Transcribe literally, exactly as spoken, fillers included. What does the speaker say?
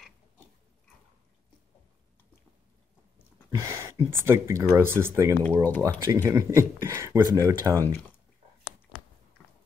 It's like the grossest thing in the world watching him eat with no tongue.